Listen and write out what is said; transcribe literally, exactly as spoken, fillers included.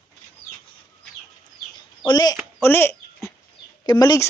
Uli, uli. Kay malig.